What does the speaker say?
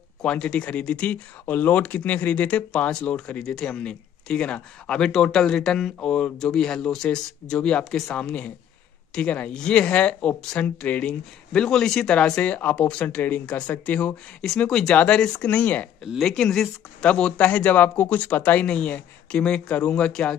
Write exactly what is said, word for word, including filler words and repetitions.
Quantity खरीदी थी और लोट कितने खरीदे थे, पांच लोट खरीदे थे हमने, ठीक है ना। अभी टोटल रिटर्न और जो भी है लॉसेस जो भी आपके सामने है, ठीक है ना। ये है ऑप्शन ट्रेडिंग। बिल्कुल इसी तरह से आप ऑप्शन ट्रेडिंग कर सकते हो। इसमें कोई ज़्यादा रिस्क नहीं है, लेकिन रिस्क तब होता है जब आपको कुछ पता ही नहीं है कि मैं करूँगा क्या।